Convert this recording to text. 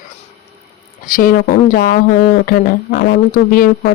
সেই রকম যাওয়া হয়ে ওঠে না। আর আমি তো বিয়ের পর।